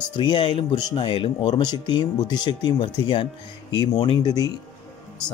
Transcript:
സ്ത്രീയായാലും പുരുഷനായാലും ഓർമ്മശക്തിയും ബുദ്ധിശക്തിയും വർദ്ധിക്കാൻ ഈ മോർണിംഗ് രതി.